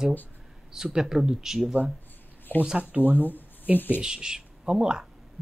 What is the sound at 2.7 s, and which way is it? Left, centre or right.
Speech, right.